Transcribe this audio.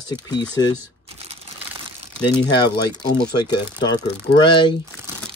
Pieces. Then you have like almost like a darker gray.